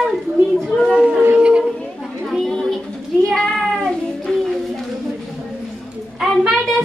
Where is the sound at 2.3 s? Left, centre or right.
Centre.